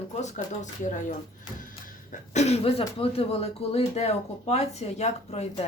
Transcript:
Скадовський район. Ви запитували, коли деокупація, як пройде.